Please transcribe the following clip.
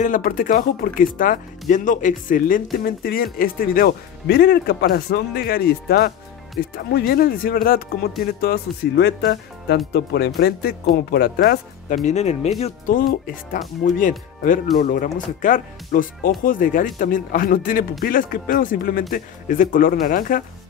En la parte de acá abajo porque está yendo excelentemente bien este video. Miren el caparazón de Gary, está muy bien, al decir verdad, cómo tiene toda su silueta, tanto por enfrente como por atrás, también en el medio, todo está muy bien. A ver, lo logramos sacar. Los ojos de Gary también, ah, no tiene pupilas, qué pedo, simplemente es de color naranja.